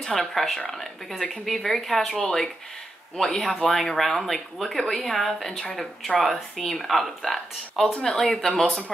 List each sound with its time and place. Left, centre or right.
0.0 s speech: centre
1.3 s speech: centre
3.6 s speech: centre